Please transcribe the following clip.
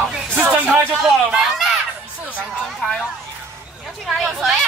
是睁开就挂了吗？一次性睁开哦。你要去哪里？